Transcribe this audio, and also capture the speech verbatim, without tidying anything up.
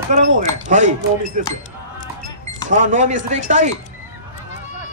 こからもうね、はい、ノーミスですよ。さあノーミスでいきたい。